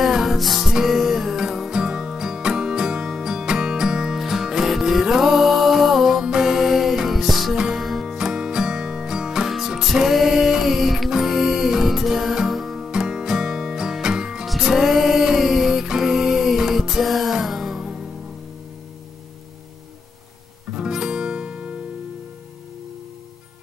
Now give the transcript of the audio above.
Still, and it all makes sense. So take me down, take me down.